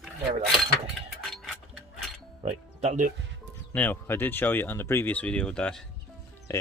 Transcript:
There we go. Okay. Right, that'll do. Now, I did show you on the previous video that